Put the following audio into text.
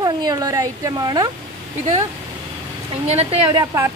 ഭംഗിയുള്ള ഒരു ഐറ്റമാണ് ഇത്. ഇങ്ങനത്തെ ഒരു